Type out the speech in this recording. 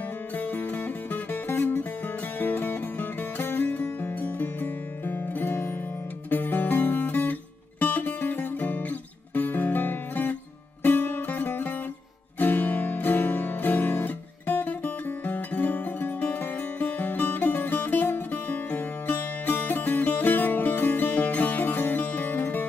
(no speech)